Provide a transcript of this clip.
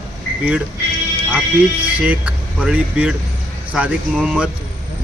Beed, Hafiz Shaikh, Parli Beed, Sadiq Mohammed.